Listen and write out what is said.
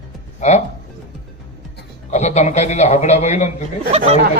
हा, कसा दणका दिला हगडा बैल ना तुम्ही.